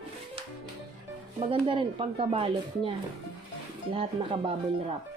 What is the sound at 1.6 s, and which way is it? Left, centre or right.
Speech, right.